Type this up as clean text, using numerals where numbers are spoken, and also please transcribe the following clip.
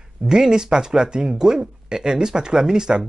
Doing this particular thing, going, and this particular minister